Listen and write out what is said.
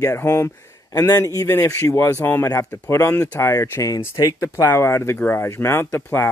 Get home. And then even if she was home, I'd have to put on the tire chains, take the plow out of the garage, mount the plow.